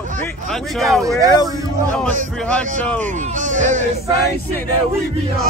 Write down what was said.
Bitch, we got whatever you want. That must be Hunchos. That's the same shit that we be on.